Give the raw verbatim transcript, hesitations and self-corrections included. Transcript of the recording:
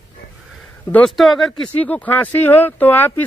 दोस्तों, अगर किसी को खांसी हो तो आप इस